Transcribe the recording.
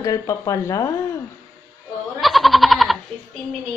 Tagal pa pala. O, oras mo na. 15 minutes.